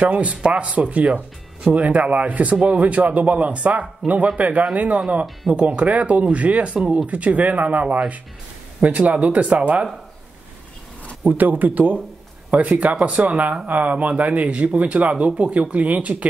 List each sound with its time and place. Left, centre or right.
0.0 s speech: right
11.2 s speech: right
12.9 s speech: centre
13.2 s speech: right